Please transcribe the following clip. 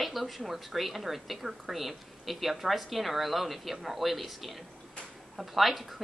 Lotion works great under a thicker cream if you have dry skin or alone if you have more oily skin. Apply to clean.